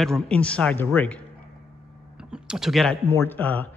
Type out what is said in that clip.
Bedroom inside the rig to get at more